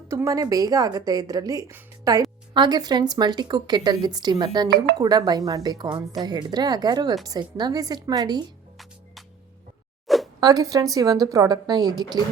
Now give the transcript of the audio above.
ತುಂಬಾ ಬೇಗ ಆಗುತ್ತೆ ಇದರಲ್ಲಿ ಟೈಮ್. ಹಾಗೆ friends, multi cook kettle with ಸ್ಟೀಮರ್ನ ನೀವು ಕೂಡ ಬೈ ಮಾಡಬೇಕು ಅಂತ ಹೇಳಿದ್ರೆ ಅಗಾರೋ ವೆಬ್ಸೈಟ್ನ ವಿಸಿಟ್ ಮಾಡಿ. ಹಾಗೆ ಫ್ರೆಂಡ್ಸ್, ಈ ಒಂದು ಪ್ರಾಡಕ್ಟ್ನ ಹೇಗೆ ಕ್ಲೀನ್